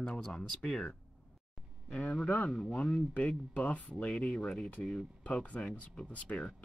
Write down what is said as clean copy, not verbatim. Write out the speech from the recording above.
That was on the spear. And we're done. One big buff lady ready to poke things with a spear.